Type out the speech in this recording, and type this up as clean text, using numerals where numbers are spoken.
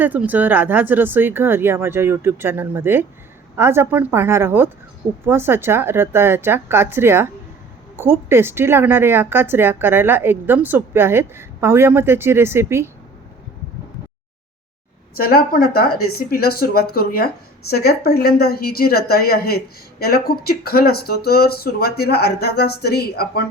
तुमचं राधाज रसोई घर या माझ्या यूट्यूब चॅनलमध्ये. आज आपण पाहणार आहोत उपवासाच्या रताळ्याच्या काचऱ्या. खूप टेस्टी लागणाऱ्या या काचऱ्या करायला एकदम सोप्या आहेत. पाहूया मग त्याची रेसिपी. चला आपण आता रेसिपीला सुरुवात करूया. सगळ्यात पहिल्यांदा ही जी रताळी आहेत याला खूप चिखल असतो, तर सुरुवातीला अर्धा तास तरी आपण